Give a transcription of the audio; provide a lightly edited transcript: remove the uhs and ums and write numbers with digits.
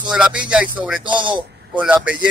De la piña y sobre todo con la belleza.